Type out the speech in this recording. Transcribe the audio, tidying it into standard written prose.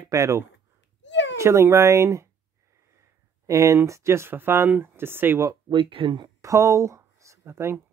Battle. Yay. Chilling Reign. And just for fun, to see what we can pull. I think.